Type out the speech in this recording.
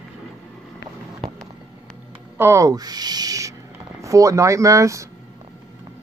Oh, shh. Fortnitemares?